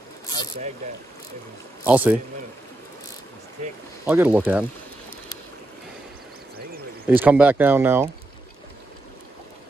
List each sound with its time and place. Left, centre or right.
1.9 s speech: centre
4.0 s speech: centre
7.1 s speech: centre